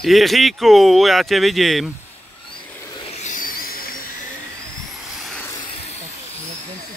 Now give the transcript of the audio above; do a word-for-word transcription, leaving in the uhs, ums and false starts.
Jiříku, já tě vidím.